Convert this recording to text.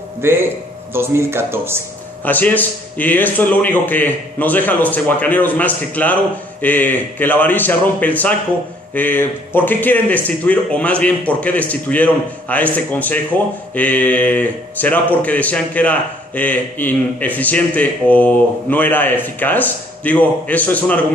De 2014. Así es, y esto es lo único que nos deja a los tehuacaneros más que claro, que la avaricia rompe el saco. ¿Por qué quieren destituir, o más bien, por qué destituyeron a este consejo? ¿Será porque decían que era ineficiente o no era eficaz? Digo, eso es un argumento.